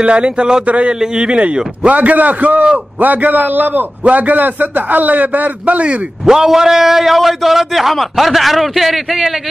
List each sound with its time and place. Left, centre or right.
0.0 s a man's voice: right
0.7 s a man's voice: right
0.9 s a man's voice: right
1.8 s a man's voice: right
3.0 s a man's voice: right
4.0 s a man's voice: right
6.2 s a man's voice: centre